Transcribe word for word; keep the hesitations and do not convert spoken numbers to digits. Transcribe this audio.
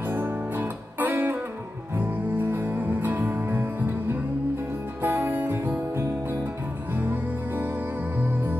Mm-hmm.